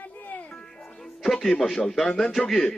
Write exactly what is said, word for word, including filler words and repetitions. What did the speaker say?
Çok iyi maşallah. Benden çok iyi.